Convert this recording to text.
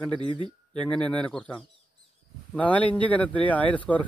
രീതി എങ്ങനെയെന്നതിനെക്കുറിച്ചാണ്. 4 ഇഞ്ച് കനത്തിൽ 1000 സ്ക്വയർ.